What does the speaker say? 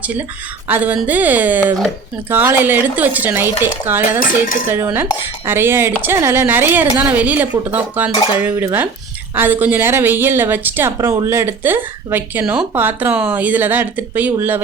இல்லை, அது வந்து காலையில் எடுத்து வச்சுட்டேன். நைட்டே காலைல தான் சேர்த்து கழுவுனேன். நிறையா ஆயிடுச்சு. அதனால் நிறைய இருந்தால் நான் வெளியில் போட்டு தான் உட்காந்து கழுவிடுவேன். அது கொஞ்சம் நேரம் வெயிலில் வச்சுட்டு அப்புறம் உள்ளே எடுத்து வைக்கணும். பாத்திரம் இதில் தான் எடுத்துகிட்டு போய் உள்ளே.